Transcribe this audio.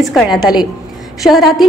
करण्यात आले. शहरातील.